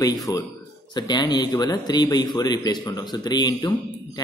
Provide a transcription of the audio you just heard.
By 4. So tan ஏக்கு பதிலாக 3 by 4 replace பண்ணுறோம். So 3 into